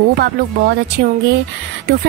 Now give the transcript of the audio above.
Hope आप लोग बहुत अच्छे होंगे। तो।